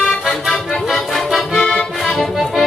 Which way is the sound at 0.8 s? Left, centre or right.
Centre.